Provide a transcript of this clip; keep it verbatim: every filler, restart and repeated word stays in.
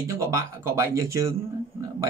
ហ្នឹងក៏បាក់ក៏បែកញើសជើង។